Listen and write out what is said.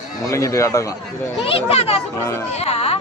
முள்ளங்கிட்டு அடக்கம்.